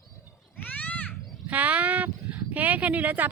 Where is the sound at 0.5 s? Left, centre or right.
Left.